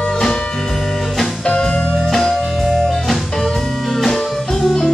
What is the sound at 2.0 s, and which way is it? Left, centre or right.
Music, centre.